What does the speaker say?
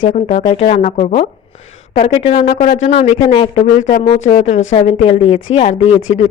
এখন তরকারিটা রান্না করব। তরকারিটা রান্না করার জন্য আমি এখানে 1 টেবিল চামচ সয়াবিন তেল দিয়েছি, আর দিয়েছি 2।